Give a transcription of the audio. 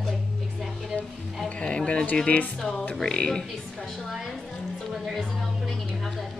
Okay, I'm gonna do these three. Specialized, so when there is an opening and you have that.